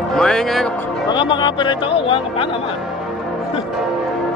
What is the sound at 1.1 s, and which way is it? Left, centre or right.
Speech, centre.